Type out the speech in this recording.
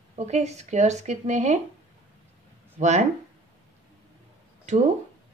Okay, squares कितने हैं? 1, 2।